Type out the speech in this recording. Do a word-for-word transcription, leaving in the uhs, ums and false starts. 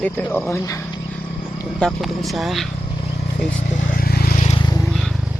Later on, punta ko dun sa phase two. Kung